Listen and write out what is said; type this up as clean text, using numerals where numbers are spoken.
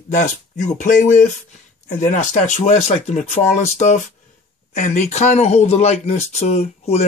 That's you can play with, and they're not statuesque like the McFarlane stuff. And they kind of hold the likeness to who they're.